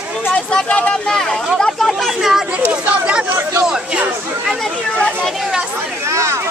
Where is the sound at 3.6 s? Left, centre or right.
Centre.